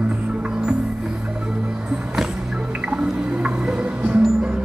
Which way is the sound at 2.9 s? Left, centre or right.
Centre.